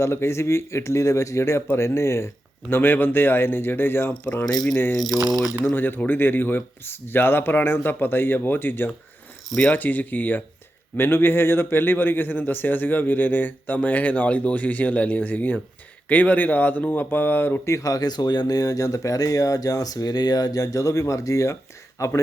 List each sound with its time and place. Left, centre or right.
0.0 s a man's voice: left
17.7 s speech: left